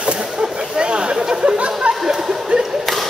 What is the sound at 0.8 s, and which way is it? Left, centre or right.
Speech, right.